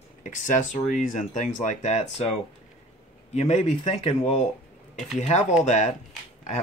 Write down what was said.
accessories and things like that. So you may be thinking, well, if you have all that, I have